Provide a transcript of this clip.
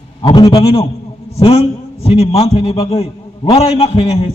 Aboni bagwino chwng chini manthaini bagwi lorai ma khainai hai.